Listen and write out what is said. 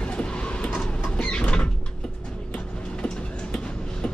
(no speech)